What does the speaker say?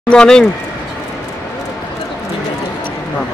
Morning.